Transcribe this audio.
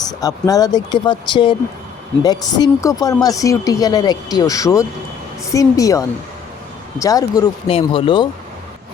আপনারা দেখতে পাচ্ছেন বেক্সিমকো ফার্মাসিউটিক্যালের একটি ওষুধ সিম্বিয়ন, যার গ্রুপ নেম হলো।